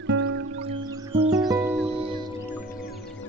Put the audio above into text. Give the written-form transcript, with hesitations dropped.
(no speech)